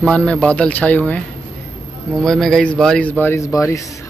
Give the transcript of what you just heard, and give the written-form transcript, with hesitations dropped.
आसमान में बादल छाए हुए हैं। मुंबई में गाइस बारिश बारिश बारिश।